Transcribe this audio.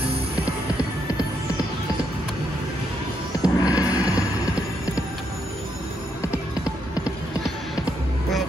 Well,